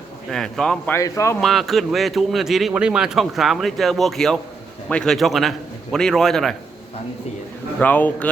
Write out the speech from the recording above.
แหม่ซ้อมไปซ้อมมาขึ้นเวทีเนี่ยทีนี้วันนี้มาช่อง3วันนี้เจอบัวเขียว ไม่เคยชกกันนะ วันนี้ร้อยเท่าไหร่ 34 เราเกิน